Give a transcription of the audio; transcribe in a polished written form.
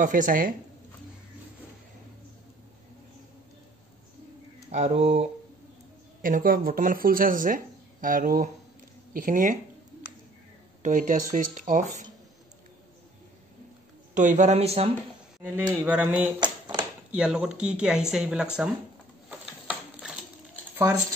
Fetch আহে আৰু এনেকুৱা বৰ্তমান ফুল চাৰ্জ আছে আৰু এইখিনিয়ে। তো এতিয়া ছুইচ অফ। তো এইবাৰ আমি চাম, ফাইনেলি এইবাৰ আমি ইয়াৰ লগত কি কি আহিছে সেইবিলাক চাম। ফাৰ্ষ্ট।